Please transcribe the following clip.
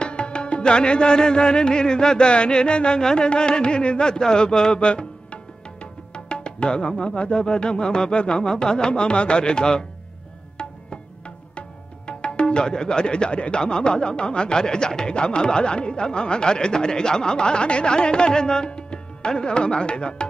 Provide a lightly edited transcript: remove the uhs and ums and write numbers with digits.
ध नि ध नि ध नि नि ध ध नि नि ध ग रे ध नि नि ध ध प प ध ग म प ध प ध म म प ग म प ध म म ग रे ध ध रे ग रे ध रे ग म प ध म म ग रे ध रे ग म प ध नि ध म म ग रे ध रे ग म प ध नि ध रे ग रे ध ध म म ग रे ध।